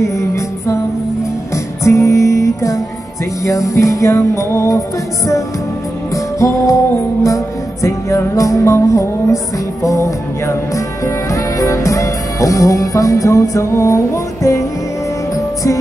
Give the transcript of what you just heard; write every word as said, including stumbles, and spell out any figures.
缘分之间，这样别让我分身，可吗？这样浪漫可是放任？红红芳草做我的。